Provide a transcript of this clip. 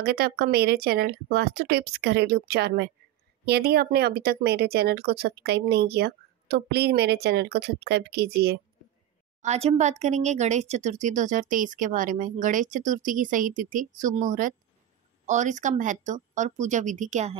स्वागत है आपका मेरे चैनल वास्तु टिप्स घरेलू उपचार में। यदि आपने अभी तक मेरे चैनल को सब्सक्राइब नहीं किया तो प्लीज़ मेरे चैनल को सब्सक्राइब कीजिए। आज हम बात करेंगे गणेश चतुर्थी 2023 के बारे में। गणेश चतुर्थी की सही तिथि, शुभ मुहूर्त और इसका महत्व और पूजा विधि क्या है।